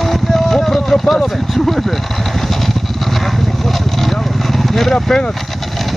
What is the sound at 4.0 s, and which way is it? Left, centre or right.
Vehicle, centre.